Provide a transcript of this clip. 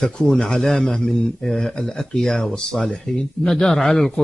تكون علامة من الأتقياء والصالحين؟ المدار على.